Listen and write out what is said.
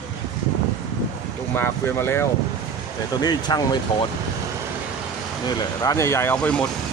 ลูกหมากเปลี่ยนมาแล้ว แต่ตัวนี้ช่างไม่ถอด นี่แหละ ร้านใหญ่ๆเอาไปหมด